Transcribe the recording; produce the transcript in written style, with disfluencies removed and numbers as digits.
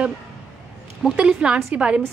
मुख्तलिफ प्लांट्स के बारे में।